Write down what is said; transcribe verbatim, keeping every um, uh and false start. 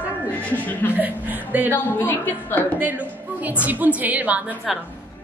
내 난 못 입겠어요. 내 룩북에 지분 제일 많은 사람.